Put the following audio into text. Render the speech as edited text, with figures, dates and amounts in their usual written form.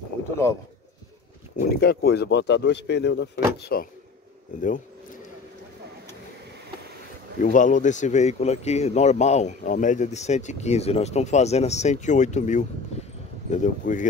Muito nova. Única coisa, botar dois pneus na frente só, entendeu? E o valor desse veículo aqui, normal, é uma média de 115. Nós estamos fazendo a 108 mil, entendeu? Porque